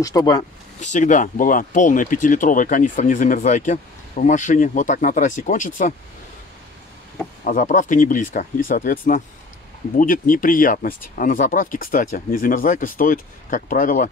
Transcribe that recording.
Чтобы всегда была полная 5-литровая канистра незамерзайки в машине. Вот так на трассе кончится, а заправка не близко. И, соответственно, будет неприятность. А на заправке, кстати, незамерзайка стоит, как правило,